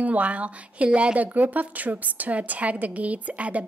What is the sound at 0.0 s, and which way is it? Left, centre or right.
A woman's voice, right.